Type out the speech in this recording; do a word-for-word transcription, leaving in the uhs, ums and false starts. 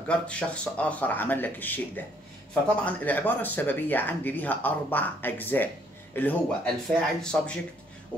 أجرت شخص آخر عمل لك الشيء ده. فطبعا العبارة السببية عندي ليها أربع أجزاء، اللي هو الفاعل subject.